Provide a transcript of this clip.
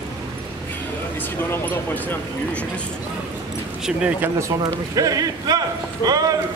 Eski donanmadan başlayan yürüyüşümüz şimdi heykelde sona ermek üzere. Şehitler!